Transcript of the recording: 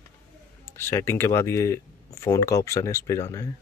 Setting के बाद ये फ़ोन का ऑप्शन है, इस पर जाना है।